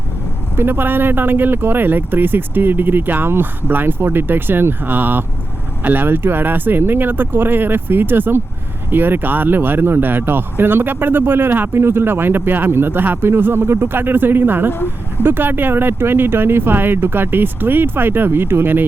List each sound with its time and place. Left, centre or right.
0.5 s speech: right